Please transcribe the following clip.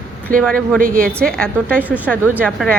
ফ্লেভারে ভরে গিয়েছে। এতটাই সুস্বাদু যে আপনারা